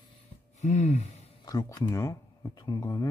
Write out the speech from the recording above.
그렇군요. 여튼간에.